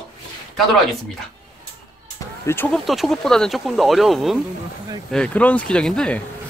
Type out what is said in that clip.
가도록 하겠습니다. 이 초급도 초급보다는 조금 더 어려운, 네, 그런 스키장인데.